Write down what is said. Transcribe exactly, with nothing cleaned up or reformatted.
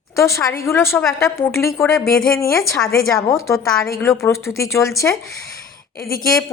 তো শাড়িগুলো সব একটা পুঁটলি করে বেঁধে নিয়ে ছাদে যাব, তো তার এগুলো প্রস্তুতি চলছে। এদিকে।